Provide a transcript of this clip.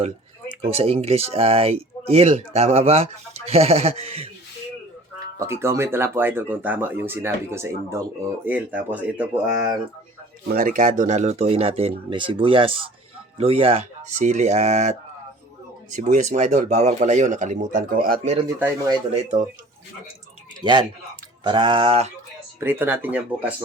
Kung sa English ay eel, tama ba? Paki-comment na lang po, idol, kung tama yung sinabi ko sa indong o eel. Tapos ito po ang mga rekado na lutuin natin. May sibuyas, luya, sili at sibuyas, mga idol. Bawang pala yun, nakalimutan ko. At meron din tayo, mga idol, ito. Yan. Para prito natin yan bukas.